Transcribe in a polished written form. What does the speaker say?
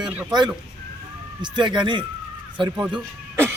రూపాయలు ఇస్తే కానీ సరిపోదు.